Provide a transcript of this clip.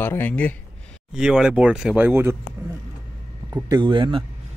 बाहर आएंगे। ये वाले बोल्ट थे भाई वो जो टूटे हुए हैं ना।